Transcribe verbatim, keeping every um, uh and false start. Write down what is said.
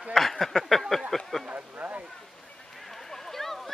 That's right.